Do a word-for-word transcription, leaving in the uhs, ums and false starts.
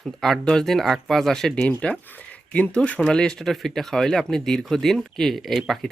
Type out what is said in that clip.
আট দশ দিন আগ পাঁচ আসে ডিমটা, কিন্তু সোনালি স্টার্টার ফিডটা খাওয়াইলে আপনি দীর্ঘদিন কি এই পাখি।